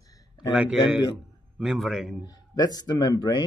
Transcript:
And like a membrane. That's the membrane.